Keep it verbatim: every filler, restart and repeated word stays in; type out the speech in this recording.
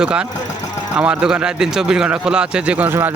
দোকান। আমার দোকান রাত দিন চব্বিশ ঘন্টা খোলা আছে, যে কোনো সময়।